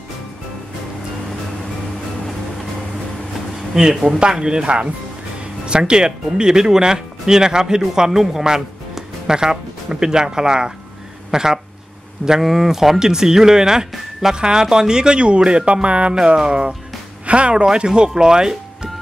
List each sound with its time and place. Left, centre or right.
3.8 s speech: centre